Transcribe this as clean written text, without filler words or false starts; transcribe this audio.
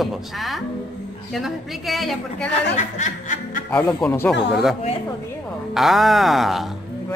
Ojos. ¿Ah? Que nos explique ella por qué lo dice. Hablan con los ojos, ¿verdad? Eso dijo. Ah.